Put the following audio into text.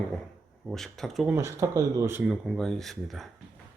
그리고 식탁, 조그만 식탁까지 놓을 수 있는 공간이 있습니다.